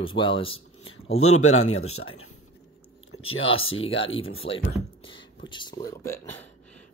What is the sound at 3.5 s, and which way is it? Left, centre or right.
Speech, left.